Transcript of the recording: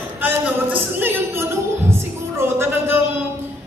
Ano, tapos ngayon po, nung siguro talagang